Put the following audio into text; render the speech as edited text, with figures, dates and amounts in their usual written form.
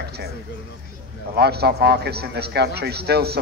The livestock markets in this country still.